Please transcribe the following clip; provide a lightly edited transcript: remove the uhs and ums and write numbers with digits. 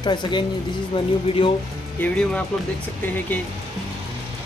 Again this is my new video. ये video में आप लोग देख सकते हैं कि।